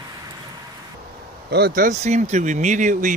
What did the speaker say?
Well, it does seem to immediately